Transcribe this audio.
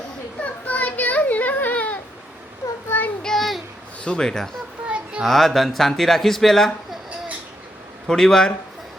શું બેટા? હા, ધન શાંતિ રાખીશ પહેલા થોડી વાર.